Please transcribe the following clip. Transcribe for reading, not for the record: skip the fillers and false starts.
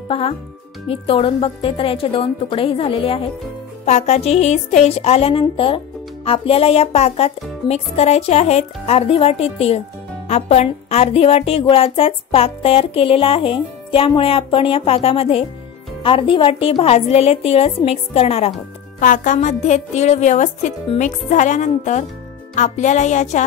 पहा, मी तोडून बघते तर याचे दोन तुकडेही झालेले आहेत. पाकाची ही स्टेज आल्यानंतर आपल्याला या पाकात मिक्स करायचे आहेत अर्धी वाटी तीळ. आपण अर्धी वाटी गुळाचाच पाक तयार केलेला आहे, त्यामुळे आपण या पाकामध्ये अर्धी वाटी भाजलेले तीळच मिक्स करणार आहोत. पाकामध्ये तीळ व्यवस्थित मिक्स झाल्यानंतर आपल्याला याच्या